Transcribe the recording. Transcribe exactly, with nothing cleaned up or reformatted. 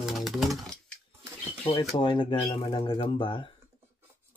Mga idol. So ito ay naglalaman ng gagamba.